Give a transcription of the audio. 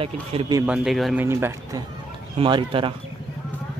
लेकिन फिर भी बंदे घर में नहीं बैठते हमारी तरह।